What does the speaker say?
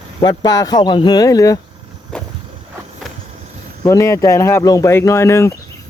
วัดป่าเข้าผังเหยหรือ บ่แน่ใจนะครับ ลงไปอีกหน่อยนึง